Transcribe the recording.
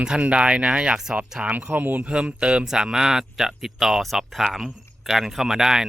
ท่านใดนะอยากสอบถามข้อมูลเพิ่มเติมสามารถจะติดต่อสอบถามกันเข้ามาได้